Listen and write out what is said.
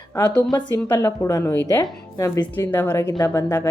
ತುಂಬ ಸಿಂಪಲ್ಲ ಕೂಡ ಇದೆ. ಬಿಸಿಲಿಂದ ಹೊರಗಿಂದ ಬಂದಾಗ.